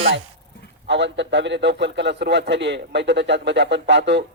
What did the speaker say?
अवांतर धावेने धावफलकाला सुरुवात झाली आहे. मैदानाच्या आतमध्ये आपण पाहतो.